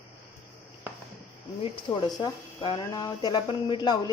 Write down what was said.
मीठ थोडंसं, कारण त्याला पण मीठ लावले.